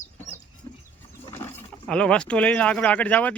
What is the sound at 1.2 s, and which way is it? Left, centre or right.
Speech, centre.